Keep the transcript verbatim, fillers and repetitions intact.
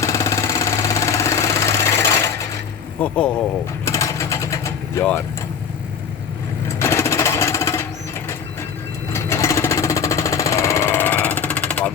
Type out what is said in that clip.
โอ้โห ยอด ความ